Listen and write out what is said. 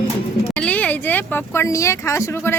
এই যে পপকর্ন নিয়ে খাওয়া শুরু করে।